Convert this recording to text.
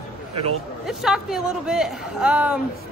At all? It shocked me a little bit.